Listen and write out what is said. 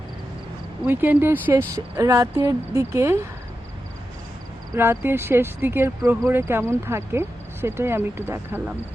উইকেন্ডের শেষ রাতের দিকে, রাতের শেষ দিকের প্রহরে কেমন থাকে সেটাই আমি একটু দেখালাম।